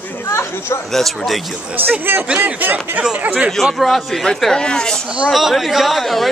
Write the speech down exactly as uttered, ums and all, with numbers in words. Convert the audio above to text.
That's ridiculous. I've been in your truck. You don't, dude, paparazzi right there. Oh, Lady Gaga right.